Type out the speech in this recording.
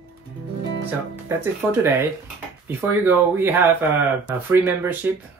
So that's it for today. Before you go, we have a free membership.